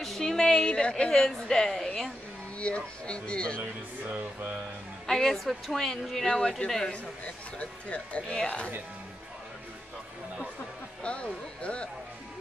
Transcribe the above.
She made his day. Yes, she did. This balloon is so fun. I guess with twins, you know what to do. Give her some extra tip. Yeah. Getting a nice tip. Oh, look.